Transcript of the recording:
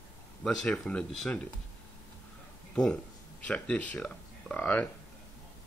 Let's hear from the descendants. Boom. Check this shit out. All right.